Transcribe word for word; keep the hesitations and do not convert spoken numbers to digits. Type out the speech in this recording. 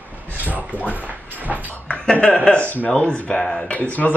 Stop one. It smells bad. It smells like.